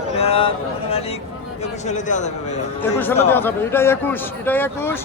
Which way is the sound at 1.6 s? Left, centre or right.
Left.